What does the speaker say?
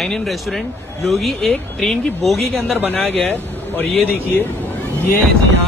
Dine in restaurant जो कि एक ट्रेन की बोगी के अंदर बनाया गया है। और ये देखिए, ये है जी यहाँ।